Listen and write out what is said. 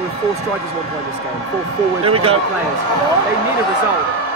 With four strikers at one point in this game, four forward Here we go. Players. They need a result.